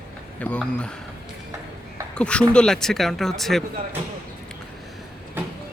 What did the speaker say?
এবং খুব সুন্দর লাগছে। কারণটা হচ্ছে